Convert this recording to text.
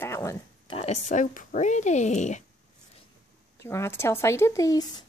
That one. That is so pretty. You're going to have to tell us how you did these.